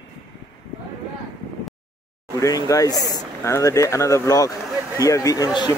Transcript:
Good evening guys, another day, another vlog. Here we in.